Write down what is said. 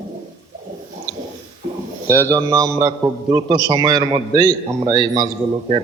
তো এজন্য আমরা খুব দ্রুত সময়ের মধ্যেই আমরা এই মাছগুলোকে।